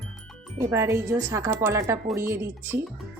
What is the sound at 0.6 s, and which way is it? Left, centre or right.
A woman's voice, centre.